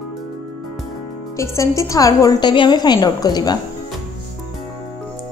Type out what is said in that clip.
ଠିକ୍ ସେମିତି ଥାର୍ଡ଼ ହୋଲ୍ଟା ବି ଆମେ ଫାଇଣ୍ଡ ଆଉଟ୍ କରିବା।